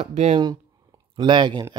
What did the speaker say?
Been lagging.